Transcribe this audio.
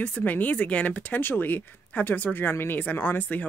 Use of my knees again and potentially have to have surgery on my knees. I'm honestly